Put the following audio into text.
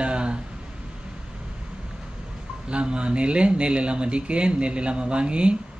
Lama Nele, Nele Lama Diken, Nele Lama Bangi.